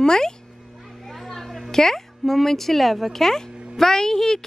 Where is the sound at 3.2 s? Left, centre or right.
Centre.